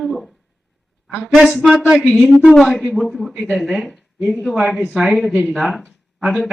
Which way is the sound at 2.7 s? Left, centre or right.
Centre.